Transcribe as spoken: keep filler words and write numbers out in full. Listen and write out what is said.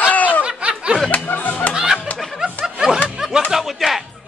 What, what's up with that?